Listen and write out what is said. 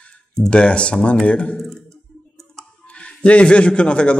Dessa maneira. E aí vejo que o navegador